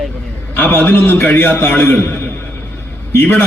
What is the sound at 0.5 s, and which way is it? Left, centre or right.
A man's voice, left.